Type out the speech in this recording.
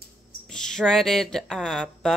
Shredded